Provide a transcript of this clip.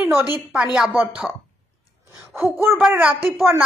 নদীত পানী আবদ্ধ। শুকুৰবাৰে ৰাতিপুৱা।